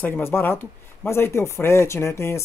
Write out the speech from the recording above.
mais barato, mas aí tem o frete, né? Tem